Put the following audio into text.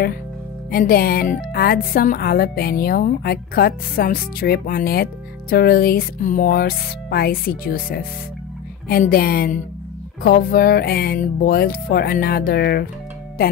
And then add some jalapeno. I cut some strip on it to release more spicy juices. And then cover and boil for another 10